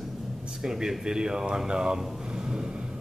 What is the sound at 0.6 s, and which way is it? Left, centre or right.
Speech, centre.